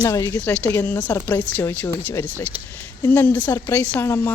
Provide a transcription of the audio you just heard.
വഴിക്ക് ശ്രേഷ്ഠയ്ക്ക് എന്ന് സർപ്രൈസ് ചോദിച്ച് ചോദിച്ച് വരും. ശ്രേഷ്ഠ ഇന്നെന്ത് സർപ്രൈസാണമ്മ?